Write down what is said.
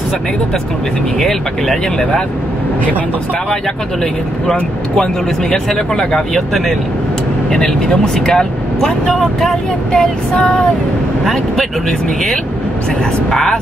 Sus anécdotas con Luis Miguel, para que le hayan la edad. Que cuando estaba ya, cuando Luis Miguel salió con la gaviota en el video musical, cuando caliente el sol. Ay, bueno, Luis Miguel se las pasa.